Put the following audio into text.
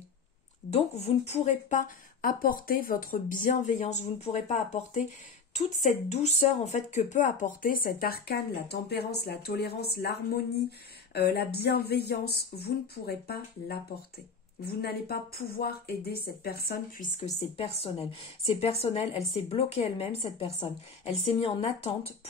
Donc, vous ne pourrez pas apporter votre bienveillance, vous ne pourrez pas apporter toute cette douceur en fait que peut apporter cet arcane, la tempérance, la tolérance, l'harmonie, la bienveillance. Vous ne pourrez pas l'apporter. Vous n'allez pas pouvoir aider cette personne puisque c'est personnel. C'est personnel, elle s'est bloquée elle-même, cette personne. Elle s'est mise en attente.